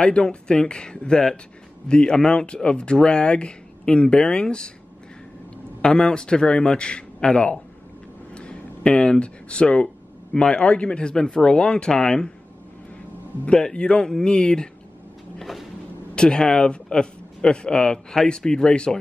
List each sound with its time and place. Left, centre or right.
0.0 s speech: centre
5.8 s speech: centre
8.4 s a sound: centre
10.3 s speech: centre
13.5 s speech: centre
15.3 s cupboard open or close: centre
16.2 s speech: centre